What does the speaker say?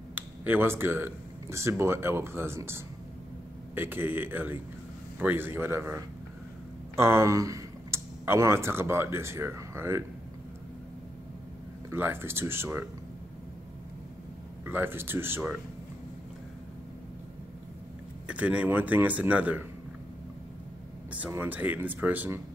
Hey, what's good? This is your boy Elwood Pleasance, aka Ellie Breezy, whatever. I want to talk about this here, all right? Life is too short. Life is too short. If it ain't one thing, it's another. Someone's hating this person.